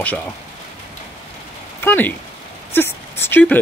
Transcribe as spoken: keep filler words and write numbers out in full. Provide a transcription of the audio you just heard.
Washer. Funny. Just stupid.